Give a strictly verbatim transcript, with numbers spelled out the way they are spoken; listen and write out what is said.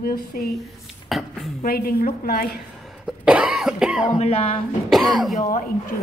We'll see grading look like. The formula, you turn your into.